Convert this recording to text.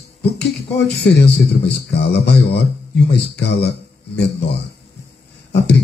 Qual a diferença entre uma escala maior e uma escala menor? A